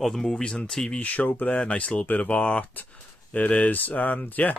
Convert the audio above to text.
Of the movies and TV show, but there, nice little bit of art it is. And yeah,